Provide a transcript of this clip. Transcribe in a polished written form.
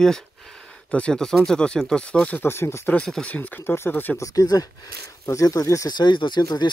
210, 211, 212, 213, 214, 215, 216, 217.